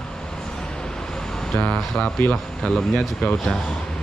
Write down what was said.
Udah rapi lah, dalamnya juga udah.